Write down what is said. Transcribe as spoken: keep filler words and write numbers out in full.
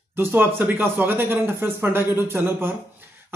दोस्तों आप सभी का स्वागत है करंट अफेयर्स फंडा के यूट्यूब चैनल पर।